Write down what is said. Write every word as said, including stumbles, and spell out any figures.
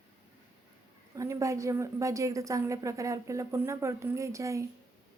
आणि भाजी भाजी एकदा चांगल्या प्रकारे आपल्याला पुन्हा परतून घ्यायची आहे.